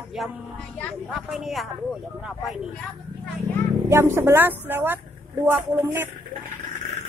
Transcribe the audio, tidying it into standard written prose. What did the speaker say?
Jam berapa ini ya? Aduh, jam berapa ini? Jam 11 lewat 20 menit.